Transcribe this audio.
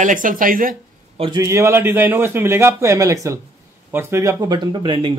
L XL size है। और जो ये वाला डिजाइन होगा इसमें मिलेगा आपको M L XL, और इसमें भी आपको बटन पे ब्रांडिंग।